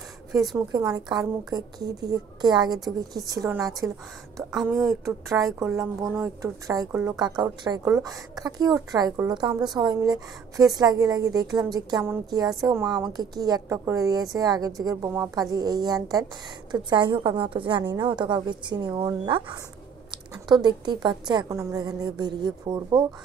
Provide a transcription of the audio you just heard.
Face মুখে মানে কার মুখে কী দিয়ে কে আগের যুগে কী ছিল না ছিল। তো আমিও একটু ট্রাই করলাম, বোনও একটু ট্রাই করলো, কাকাও ট্রাই করলো, কাকিও ট্রাই করলো। তো আমরা সবাই মিলে ফেস লাগিয়ে লাগিয়ে দেখলাম যে কেমন কী আছে। ও মা আমাকে কি একটা করে দিয়েছে আগের যুগের বোমা ফাজি এই হ্যান ত্যান। তো যাই হোক, আমি অত জানি না, অত কাউকে চিনিও না। তো দেখতেই পাচ্ছে এখন আমরা এখান থেকে বেরিয়ে পড়বো।